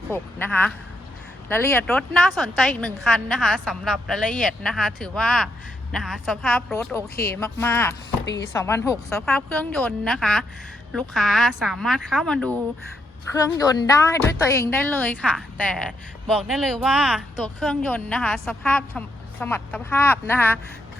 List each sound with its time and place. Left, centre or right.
0.1 s speech: centre
8.2 s speech: left
8.5 s speech: centre